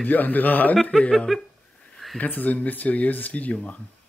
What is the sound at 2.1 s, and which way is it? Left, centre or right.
A man's voice, left.